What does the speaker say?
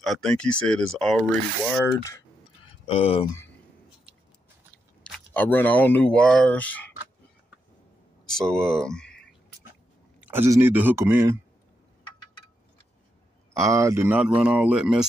I think he said it's already wired. I run all new wires, so I just need to hook them in. I did not run all that mess.